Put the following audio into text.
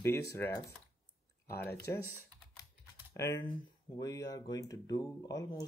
Baseref RHS, and we are going to do almost